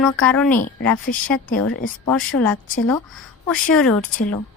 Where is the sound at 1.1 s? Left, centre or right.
Left.